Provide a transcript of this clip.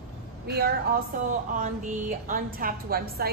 We are also on the Untappd website.